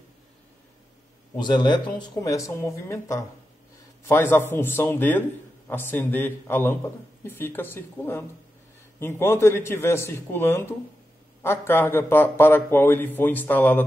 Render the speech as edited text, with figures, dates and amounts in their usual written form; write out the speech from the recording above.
Os elétrons começam a movimentar. Faz a função dele, acender a lâmpada e fica circulando. Enquanto ele estiver circulando, a carga para a qual ele foi instalada.